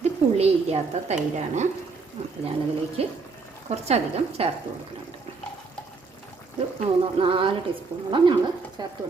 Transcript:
ഇത് പുളിയില്ലാത്ത തൈരാണ്. അപ്പോൾ ഞാനതിലേക്ക് കുറച്ചധികം ചേർത്ത് കൊടുക്കുന്നുണ്ട്. ഒരു 3-4 ടീസ്പൂണോളം നമ്മൾ ചേർത്ത്.